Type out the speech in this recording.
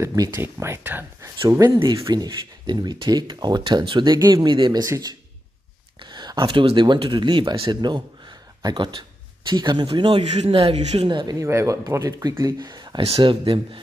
Let me take my turn. So when they finish, then we take our turn. So they gave me their message. Afterwards, they wanted to leave. I said, no, I got tea coming for you. No, you shouldn't have, you shouldn't have. Anyway, I brought it quickly. I served them.